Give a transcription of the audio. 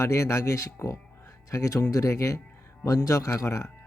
마리의 나귀에 싣고 자기 종들에게 먼저 가거라.